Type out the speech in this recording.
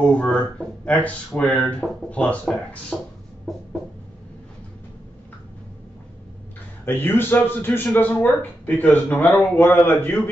Over x squared plus x. A u substitution doesn't work because no matter what I let u